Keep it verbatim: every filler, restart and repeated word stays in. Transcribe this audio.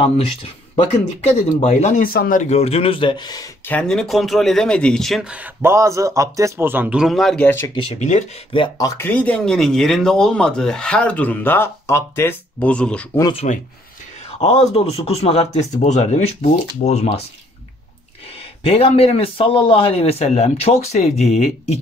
Yanlıştır. Bakın dikkat edin, bayılan insanları gördüğünüzde kendini kontrol edemediği için bazı abdest bozan durumlar gerçekleşebilir ve akli dengenin yerinde olmadığı her durumda abdest bozulur. Unutmayın. Ağız dolusu kusmak abdesti bozar demiş. Bu bozmaz. Peygamberimiz sallallahu aleyhi ve sellem çok sevdiği